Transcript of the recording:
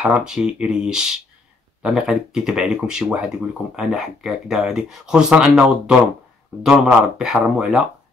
الحرام تيريش. لا ما يكذب عليكم شي واحد يقول لكم أنا حكا كذا هادي، خصوصا انه الظلم راه ربي حرمو على.